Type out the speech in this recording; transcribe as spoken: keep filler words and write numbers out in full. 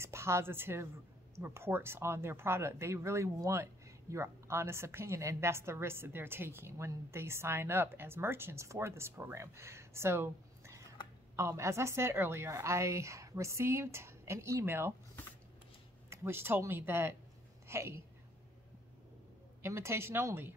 Positive reports on their product. They really want your honest opinion, and that's the risk that they're taking when they sign up as merchants for this program. So um, as I said earlier, I received an email which told me that, hey, invitation only.